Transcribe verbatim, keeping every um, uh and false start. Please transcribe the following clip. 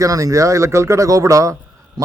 ನಿಂಗೆ ಇಲ್ಲ ಕಲ್ಕಟ್ಟಾಗ ಹೋಗ್ಬಿಡ.